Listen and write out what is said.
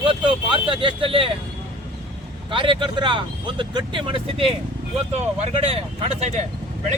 ಇವತ್ತು ಭಾರತ ದೇಶದಲ್ಲಿ ಕಾರ್ಯಕರ್ತರ ಒಂದು ಗಟ್ಟಿ ಮನಸ್ಥಿತಿ ಇವತ್ತು ಹೊರಗಡೆ ಕಾಣಿಸ್ತಾ ಇದೆ. ಬೆಳಗ್ಗೆ.